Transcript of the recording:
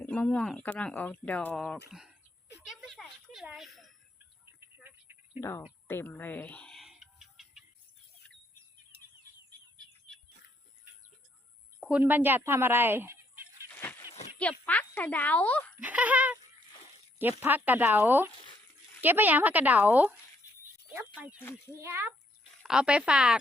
มะม่วงกำลังออกดอก เก็บไปใส่ที่ไร ดอกเต็มเลย คุณบัญญัติทำอะไร เก็บปักกระเดา เก็บผักกระเดา เก็บไปอย่างผักกระเดา เก็บไปกินเทียบ เอาไปฝาก